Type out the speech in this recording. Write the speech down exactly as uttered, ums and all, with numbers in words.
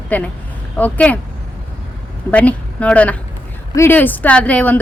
Okay, ಬನ್ನಿ ನೋಡೋಣ. Video ಇಷ್ಟ ಆದರೆ ಒಂದು.